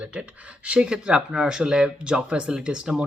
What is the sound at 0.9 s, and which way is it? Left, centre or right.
Speech, centre.